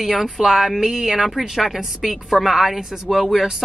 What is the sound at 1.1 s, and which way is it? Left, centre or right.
A woman's voice, centre.